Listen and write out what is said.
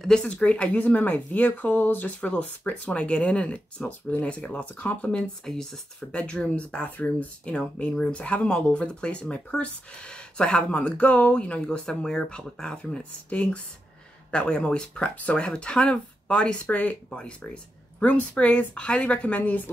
This is great. I use them in my vehicles just for a little spritz when I get in, and it smells really nice. I get lots of compliments. I use this for bedrooms, bathrooms, you know, main rooms. I have them all over the place in my purse. So I have them on the go. You know, you go somewhere, public bathroom, and it stinks. That way I'm always prepped. So I have a ton of body sprays, room sprays. Highly recommend these.